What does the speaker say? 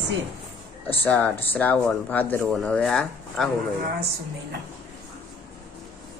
છે. અષાઢ, શ્રાવણ, ભાદરવો, હવે આ આહુ મહિનો. આસુ મહિનો.